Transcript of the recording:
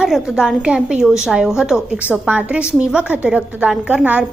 રક્તદાન કેમ્પ યોજાયો હતો. 135મી વખત રક્તદાન કરનાર.